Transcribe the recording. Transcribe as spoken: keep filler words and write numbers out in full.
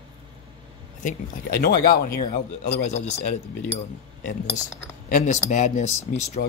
I think, I know I got one here. I'll, otherwise, I'll just edit the video and end this, end this madness, me struggling.